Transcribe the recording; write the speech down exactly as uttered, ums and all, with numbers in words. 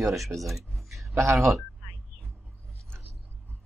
اختیارش بذاریم. به هر حال.